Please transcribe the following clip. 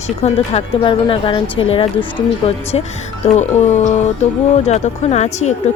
বেশিক্ষণ তো থাকতে পারবো না, কারণ ছেলেরা দুষ্টুমি করছে। তো তবুও যতক্ষণ আছি একটু।